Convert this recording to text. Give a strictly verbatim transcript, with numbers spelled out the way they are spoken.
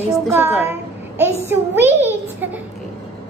Taste the sugar. It's sweet. Okay.